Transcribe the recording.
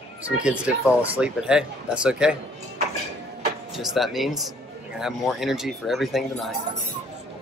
Some kids did fall asleep, but hey, that's okay. Just that means they're gonna have more energy for everything tonight.